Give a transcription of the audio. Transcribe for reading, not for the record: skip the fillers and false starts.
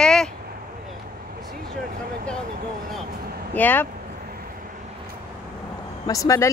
It's easier coming down than going up. Yep. Mas madali.